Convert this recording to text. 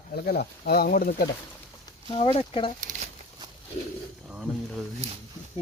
ഇളക്കല, അത് അങ്ങോട്ട് നിൽക്കട്ടെ. അവിടെ എക്കടാ.